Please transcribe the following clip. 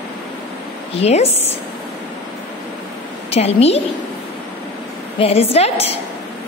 Yes. Tell me, where is red?